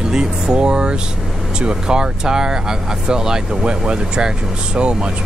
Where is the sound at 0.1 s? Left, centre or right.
Centre.